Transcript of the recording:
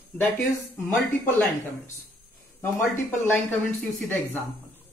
That is multiple line comments. Now multiple line comments, you see the example.